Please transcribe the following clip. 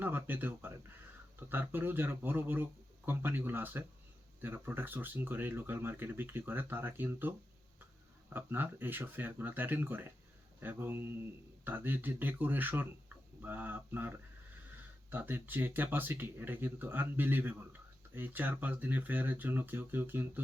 আবার পেতেও পারেন। তো তারপরেও যারা বড় বড় কোম্পানিগুলো আছে, যারা প্রোডাক্ট সোর্সিং করে লোকাল মার্কেটে বিক্রি করে, তারা কিন্তু আপনার এইসব ফেয়ারগুলোতে অ্যাটেন্ড করে এবং তাদের যে ডেকোরেশন বা আপনার তাদের যে ক্যাপাসিটি, এটা কিন্তু আনবিলিভেবল। এই 4-5 দিনের ফেয়ারের জন্য কেউ কেউ কিন্তু